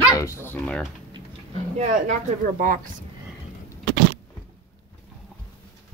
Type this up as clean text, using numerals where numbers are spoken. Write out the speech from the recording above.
Ghost is in there. Yeah, it knocked over a box.